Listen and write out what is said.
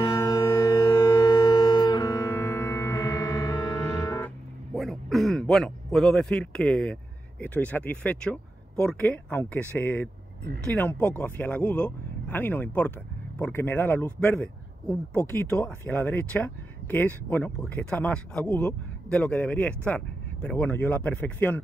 Bueno, puedo decir que estoy satisfecho porque, aunque se inclina un poco hacia el agudo, a mí no me importa, porque me da la luz verde un poquito hacia la derecha, que es, bueno, pues que está más agudo de lo que debería estar. Pero bueno, yo la perfección